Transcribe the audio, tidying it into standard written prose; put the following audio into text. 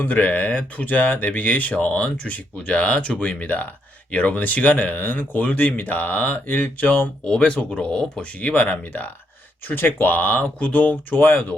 여러분들의 투자 내비게이션 주식부자 주부입니다. 여러분의 시간은 골드입니다. 1.5배속으로 보시기 바랍니다. 출첵과 구독, 좋아요도